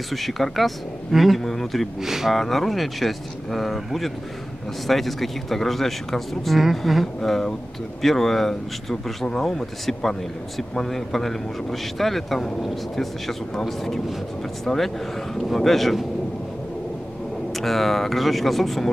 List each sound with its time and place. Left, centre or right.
0.1 s speech: centre
2.0 s speech: centre
2.3 s speech: centre
7.2 s speech: centre
17.6 s speech: centre